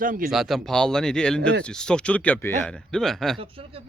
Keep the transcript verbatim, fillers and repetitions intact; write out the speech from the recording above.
Zam geliyor. Zaten pahalanıyor diye elinde Evet. tutuyor. Stokçuluk yapıyor yani. Değil mi? Heh. Stokçuluk yapıyor.